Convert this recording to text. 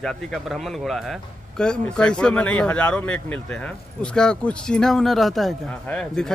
जाति का ब्राह्मण घोड़ा है। कैसे में नहीं, हजारों में एक मिलते हैं। उसका कुछ चिन्ह उन्हा रहता है क्या? हाँ, है। दिखाई।